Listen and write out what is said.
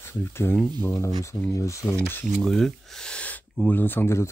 설정, 뭐 남성, 여성, 싱글, 물론 상대로.